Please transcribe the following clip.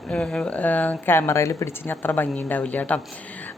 ക്യാമറയിൽ പിടിച്ച് കഴിഞ്ഞാൽ അത്ര ഭംഗിയുണ്ടാവില്ല കേട്ടോ.